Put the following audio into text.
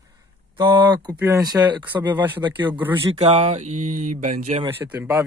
To kupiłem sobie właśnie takiego gruzika i będziemy się tym bawić.